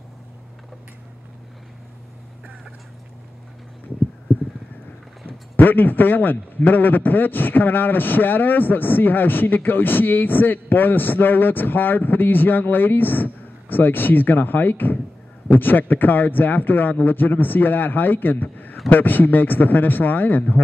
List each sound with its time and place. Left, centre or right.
5.6 s a man's voice: left